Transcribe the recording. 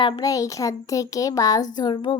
আমরা এইখান থেকে মাছ ধরবো।